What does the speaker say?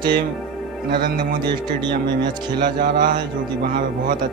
Narendra Modi stadium में match खेला जा रहा है, जो कि वहाँ पे बहुत।